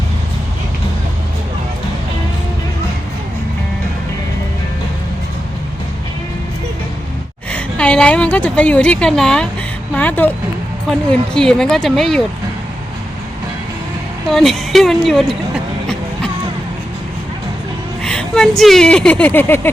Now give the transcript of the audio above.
ไฮไลท์มันก็จะไปอยู่ที่คณะม้าตัวคนอื่นขี่มันก็จะไม่หยุด ตัวนี้มันหยุด มันฉี่